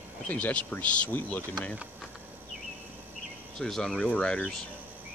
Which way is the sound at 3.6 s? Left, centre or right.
Centre.